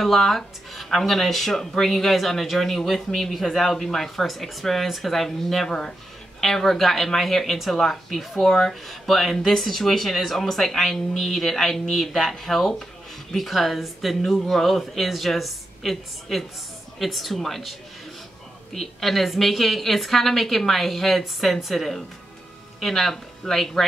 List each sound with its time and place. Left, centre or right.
0.0 s a woman's voice: centre
5.7 s speech: centre
8.1 s a woman's voice: centre
8.5 s speech: left
8.8 s a woman's voice: centre
14.3 s a woman's voice: centre
18.7 s a woman's voice: centre